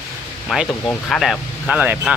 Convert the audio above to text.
Máy tuần còn khá đẹp, khá là đẹp ha.